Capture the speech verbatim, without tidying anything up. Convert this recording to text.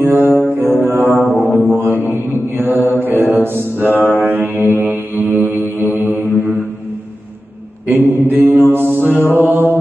إياك نعبد وإياك نستعين. اهدنا الصراط.